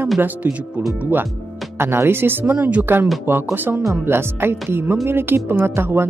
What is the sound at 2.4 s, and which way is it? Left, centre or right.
Speech, right.